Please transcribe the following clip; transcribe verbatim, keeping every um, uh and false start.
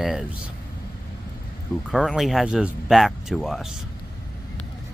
Is, who currently has his back to us.